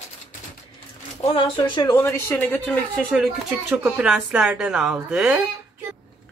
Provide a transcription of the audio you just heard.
Ondan sonra şöyle onları iş yerine götürmek için şöyle küçük Çokoprenslerden aldı.